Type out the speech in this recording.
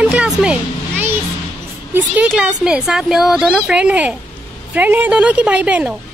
Class में? नहीं, इसके क्लास में साथ में। वो दोनों फ्रेंड है, फ्रेंड है दोनों की भाई बहन हो?